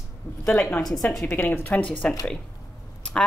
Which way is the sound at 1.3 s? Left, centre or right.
Left.